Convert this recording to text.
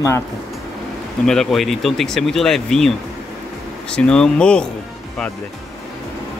Mata no meio da corrida. Então tem que ser muito levinho, senão eu morro, padre.